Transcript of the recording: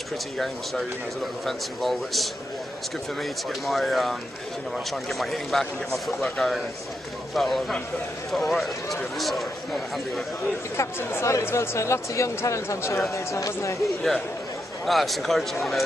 Pretty game, so you know there's a lot of defence involved. It's good for me to get my, I'm trying to get my hitting back and get my footwork going. Felt all right, to be honest. So I'm happy with it. You captained the side as well tonight. Lots of young talent on show out there tonight, wasn't there? Yeah, no, it's encouraging. You know.